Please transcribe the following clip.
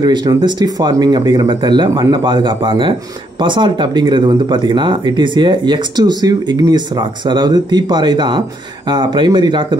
வந்து strip farming அப்படிங்கிற மெத்தடில் மண்ணை பாதுகாப்பாங்க. பசால்ட் அப்படிங்கிறது வந்து பார்த்தீங்கன்னா it is a extrusive igneous rocks, அதாவது தீப்பாறை தான், பிரைமரி ராக்கு.